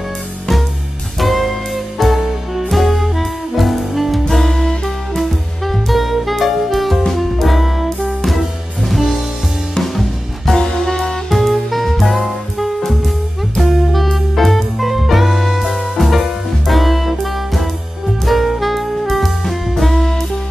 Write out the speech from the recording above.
(no speech)